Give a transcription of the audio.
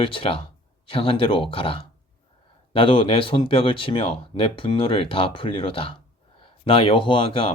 치라. 향한 대로 가라. 나도 내 손뼉을 치며 내 분노를 다 풀리로다. 나 여호와가.